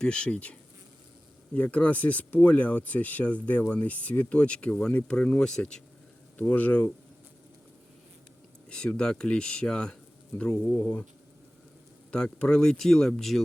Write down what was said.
Спішить. Якраз із поля, оце зараз де вони з цвіточків, вони приносять теж сюди кліща другого. Так прилетіла бджілка.